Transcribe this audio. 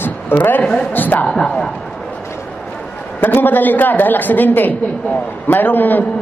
Red, stop. Nagmamadali ka dahil aksidente. Mayroong